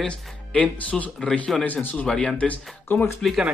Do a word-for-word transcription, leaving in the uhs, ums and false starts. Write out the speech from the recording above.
En sus regiones, en sus variantes, como explican.